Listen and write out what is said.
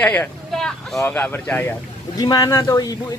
Ya? Enggak. Oh, nggak percaya. Gimana tuh ibu?